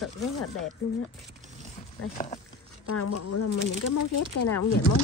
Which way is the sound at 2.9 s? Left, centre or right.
Left.